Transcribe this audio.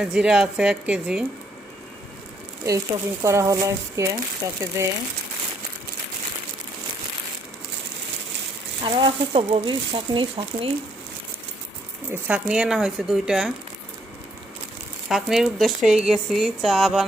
জিরা আছে 1 কেজি। এই শপিং করা হলো আজকে চকে যেয়ে। আরও আছে তো ববি ছাকনি, এই ছাকনি আনা হয়েছে দুইটা। ছাকনির উদ্দেশ্যেই গেছি চা।